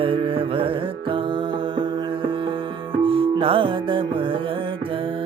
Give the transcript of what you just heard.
सर्व काळ नादमय.